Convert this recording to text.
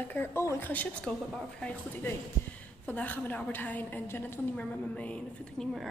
Lekker. Oh, ik ga chips kopen bij Albert Heijn. Goed idee. Vandaag gaan we naar Albert Heijn en Janet wil niet meer met me mee. En dat vind ik niet meer.